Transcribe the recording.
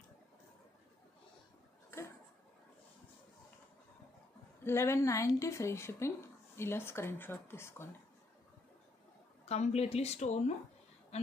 Okay, 1190 free shipping. ఇలా screen shot తీసుకోండి. Completely stone.